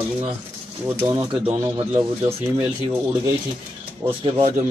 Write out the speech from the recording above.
दूंगा। वो दोनों के दोनों, मतलब जो फीमेल थी वो उड़ गई थी, उसके बाद जो।